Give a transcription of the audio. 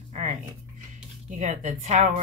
All right. You got the Tower.